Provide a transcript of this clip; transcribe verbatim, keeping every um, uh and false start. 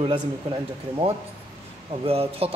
لازم يكون عندك ريموت، تحط.